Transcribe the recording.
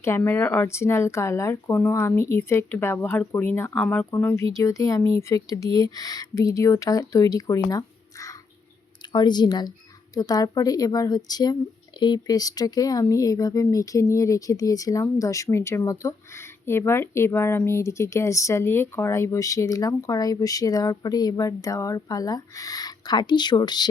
ক্যামেরার original colour, কোনো আমি ইফেক্ট ব্যবহার করি না। আমার কোনো ভিডিওতেই আমি ইফেক্ট দিয়ে ভিডিওটা তৈরি করি না, অরিজিনাল। তো তারপরে এবার হচ্ছে এই পেস্টটাকে আমি এইভাবে মেখে নিয়ে রেখে দিয়েছিলাম 10 মিনিটের মতো। এবার আমি এদিকে গ্যাস জ্বালিয়ে কড়াই বসিয়ে দিলাম। কড়াই বসিয়ে দেওয়ার পরে এবার দেওয়ার পালা খাঁটি সর্ষে।